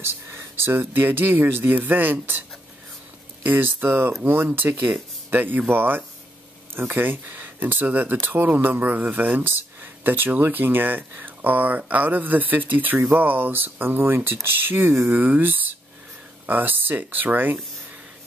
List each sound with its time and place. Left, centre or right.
0.0 s speech: right
3.4 s speech: right